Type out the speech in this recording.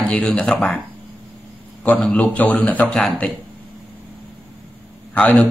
និយាយរឿងអ្នកស្រុកបានគាត់នឹងលោកចូលរឿងអ្នកស្រុកច្រើនបន្តិចហើយនៅ។